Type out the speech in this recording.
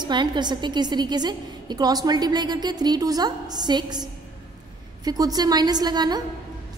Expand कर सकते हैं किस तरीके से, ये क्रॉस मल्टीप्लाई करके 3 2 6, फिर खुद से माइनस लगाना।